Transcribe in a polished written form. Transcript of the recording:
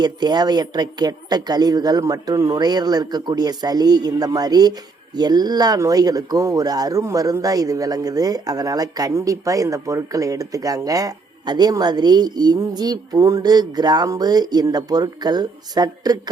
தேவையற்ற கெட்ட கழிவுகள் மற்றும் நுரையீரலில் இருக்கக்கூடிய சளி, இந்த மாதிரி எல்லா நோய்களுக்கும் ஒரு அருமருந்தாக இது விளங்குது. அதனால் கண்டிப்பாக இந்த பொருட்களை எடுத்துக்காங்க. அதே மாதிரி இஞ்சி, பூண்டு, கிராம்பு இந்த பொருட்கள் சற்று